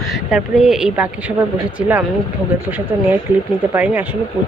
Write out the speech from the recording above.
তারপরে এই বাকি সবাই বসেছিল, আমি ভোগের প্রসাদটা নেওয়ার ক্লিপ নিতে পারিনি। আসলে।